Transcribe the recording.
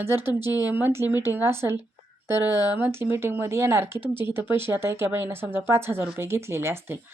जर तुमची monthly meeting असेल तर मंथली मीटिंगमध्ये येणार की तुमचे इथं पैसे, आता एका बाईनं समजा 5,000 रुपये घेतलेले असतील.